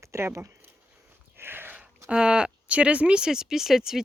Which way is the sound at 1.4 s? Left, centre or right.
Right.